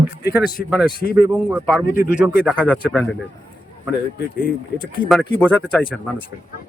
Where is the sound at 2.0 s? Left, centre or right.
Centre.